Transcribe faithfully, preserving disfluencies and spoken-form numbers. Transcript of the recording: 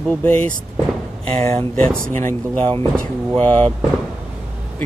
Based, and that's gonna allow me to uh,